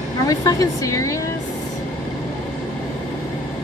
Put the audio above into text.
Are we fucking serious?